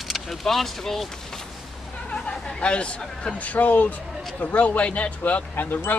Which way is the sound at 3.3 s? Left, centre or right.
Left.